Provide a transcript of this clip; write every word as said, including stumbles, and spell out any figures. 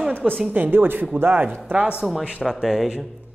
No momento que você entendeu a dificuldade, traça uma estratégia.